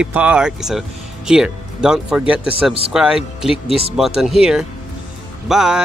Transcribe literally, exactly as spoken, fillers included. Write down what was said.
Park. So here, don't forget to subscribe. Click this button here. Bye!